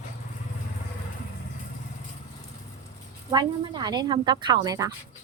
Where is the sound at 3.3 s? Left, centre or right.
Centre.